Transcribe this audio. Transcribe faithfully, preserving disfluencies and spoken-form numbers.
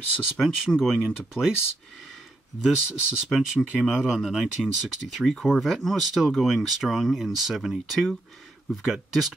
Suspension going into place. This suspension came out on the nineteen sixty-three Corvette and was still going strong in seventy-two. We've got disc